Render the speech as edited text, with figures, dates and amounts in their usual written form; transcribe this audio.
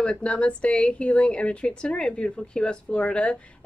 With Namaste Healing and Retreat Center in beautiful Key West, Florida.